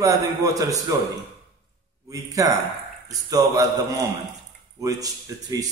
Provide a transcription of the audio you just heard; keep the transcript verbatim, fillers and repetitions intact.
Adding water slowly, we can stop at the moment which it reaches.